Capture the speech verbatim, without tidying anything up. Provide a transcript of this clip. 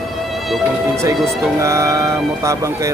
So kung kinsay gusto nga motabang kay.